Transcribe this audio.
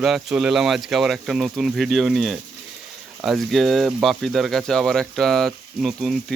চলে এলাম আজকে আবার একটা নতুন ভিডিও নিয়ে। আজকে বাপিদার কাছে আবার একটা নতুন।